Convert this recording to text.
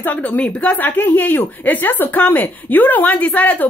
Talking to me because I can't hear you. It's just a comment. You the one decided to.